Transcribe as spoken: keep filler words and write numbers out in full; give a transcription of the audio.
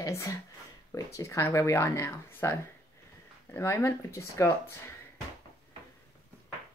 Which is kind of where we are now. So at the moment we've just got